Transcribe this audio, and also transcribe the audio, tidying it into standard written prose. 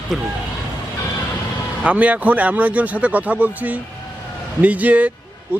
করব। আমি এখন এমন একজনের সাথে কথা বলছি, নিজের।